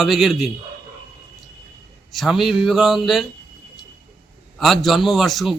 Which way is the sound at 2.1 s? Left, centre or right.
Centre.